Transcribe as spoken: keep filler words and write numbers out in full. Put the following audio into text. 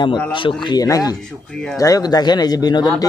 শুক্রিয়া নাকি? শুক্রিয়া। যাই হোক, দেখেন এই যে বিনোদনটি।